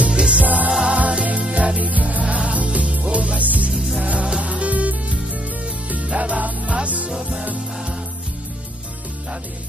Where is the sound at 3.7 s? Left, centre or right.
Centre.